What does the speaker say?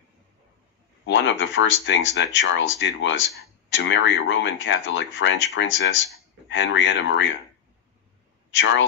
One of the first things that Charles did was to marry a Roman Catholic French princess, Henrietta Maria. Charles